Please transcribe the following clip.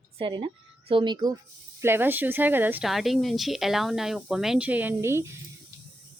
సరేనా? సో మీకు ఫ్లవర్స్ చూసారు కదా స్టార్టింగ్ నుంచి ఎలా ఉన్నాయో కామెంట్ చేయండి.